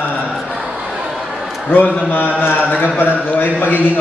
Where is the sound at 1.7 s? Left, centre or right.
Left.